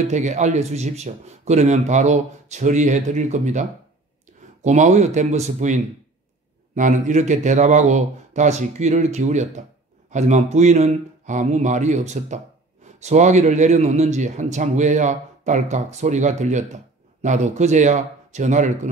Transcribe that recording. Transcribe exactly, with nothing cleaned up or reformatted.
에게 알려주십시오. 그러면 바로 처리해 드릴 겁니다. 고마워요, 댄버스 부인. 나는 이렇게 대답하고 다시 귀를 기울였다. 하지만 부인은 아무 말이 없었다. 소화기를 내려놓는지 한참 후에야 딸깍 소리가 들렸다. 나도 그제야 전화를 끊었다.